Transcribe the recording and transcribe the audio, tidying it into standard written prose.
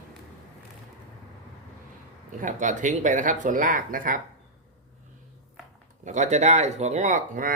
นะครับก็ทิ้งไปนะครับส่วนรากนะครับ แล้วก็จะได้ถั่วงอกมา